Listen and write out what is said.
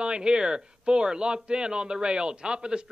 Here, 4 locked in on the rail, top of the